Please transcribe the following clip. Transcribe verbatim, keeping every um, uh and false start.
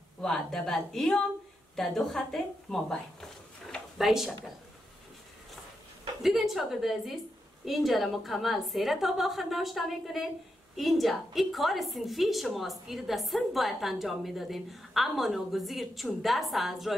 و double E هم در دو خط مابین به این شکل. دیدین شاگرد عزیز، اینجا را مکمل سه تا با آخر نوشته می‌کنین. اینجا این کار صنفی شماست که در صنف باید انجام می‌دادین، اما ناگزیر چون درس از راه.